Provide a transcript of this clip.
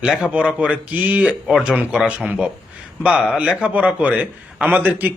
লেখাপড়া করে কি অর্জন করা সম্ভব, বা লেখাপড়া করে আমাদের কি